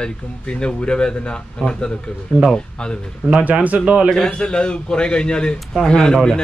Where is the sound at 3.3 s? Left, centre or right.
Right.